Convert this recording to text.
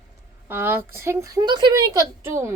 아, 생각해보니까 좀.